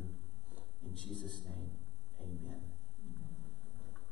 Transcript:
In Jesus' name, amen.